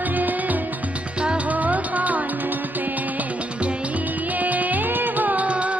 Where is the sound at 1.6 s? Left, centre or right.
Right.